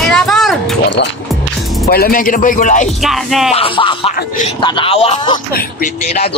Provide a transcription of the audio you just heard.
Wala. Wala mi ang kinabuhi gulay. Karne. Tanawa. Piti na.